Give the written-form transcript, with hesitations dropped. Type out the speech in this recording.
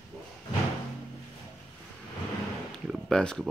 Got a basketball.